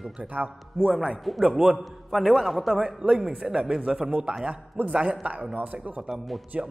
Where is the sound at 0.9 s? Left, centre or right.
Centre.